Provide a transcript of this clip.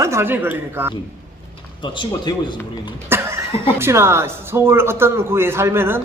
하루 종일 걸리니까. 나 친구가 대구에 있어서 모르겠네. 혹시나 서울 어떤 구에 살면은.